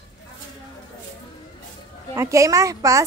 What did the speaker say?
Aquí hay más espacio.